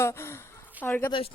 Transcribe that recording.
Arkadaşlar.